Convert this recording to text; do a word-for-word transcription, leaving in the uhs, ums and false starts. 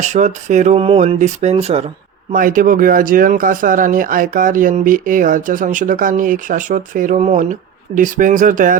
शाश्वत pheromone dispenser. माहिती बघूया. जे एन कासार आणि आयकार एन बी ए आरच्या संशोधकांनी एक शाश्वत फेरोमोन डिस्पेन्सर तयार.